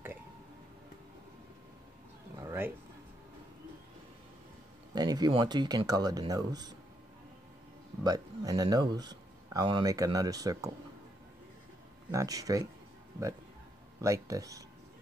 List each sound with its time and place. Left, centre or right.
2.3 s a sound: centre
4.9 s speech: centre
8.0 s speech: centre
12.1 s speech: centre
14.0 s speech: centre